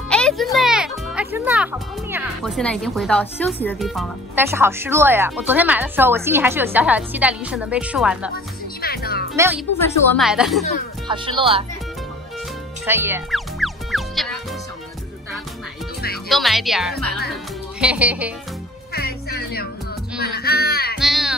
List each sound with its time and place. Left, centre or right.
0.1 s music: centre
3.6 s speech: centre
8.8 s music: left
9.8 s speech: centre
11.1 s speech: centre
12.8 s music: centre
16.3 s speech: centre
18.9 s music: left
21.0 s music: centre